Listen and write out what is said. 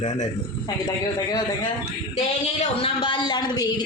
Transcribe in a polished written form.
Thank you, thank you, thank you, thank you. തേങ്ങയിലെ ഒന്നാം പാലിലാണ് ഇത്.